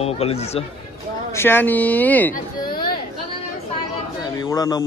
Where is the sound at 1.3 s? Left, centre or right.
Centre.